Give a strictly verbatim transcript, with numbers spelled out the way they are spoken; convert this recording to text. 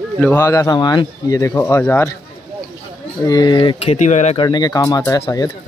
लोहा का सामान, ये देखो औजार, ये खेती वगैरह करने के काम आता है शायद।